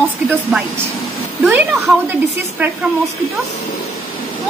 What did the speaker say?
Mosquitoes bite. Do you know how the disease spread from mosquitoes?